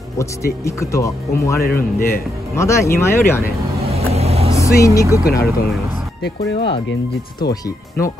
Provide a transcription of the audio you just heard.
落ちていくとは思われるんで、まだ今よりはね吸いにくくなると思います。でこれは現実逃避の。